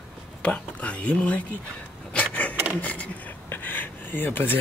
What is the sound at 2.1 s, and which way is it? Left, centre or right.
Wood, left.